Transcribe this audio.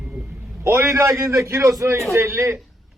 Olidagin de kilosuna 150.